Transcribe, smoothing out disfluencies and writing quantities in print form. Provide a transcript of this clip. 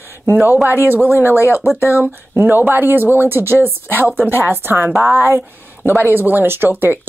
Nobody is willing to lay up with them. Nobody is willing to just help them pass time by. Nobody is willing to stroke their